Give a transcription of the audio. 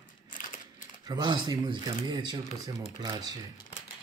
Frumoasă e muzica, mie cel puțin mă place.